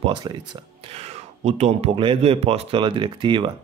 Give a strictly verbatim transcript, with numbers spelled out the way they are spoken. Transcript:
Posledica. U tom pogledu je postojala direktiva.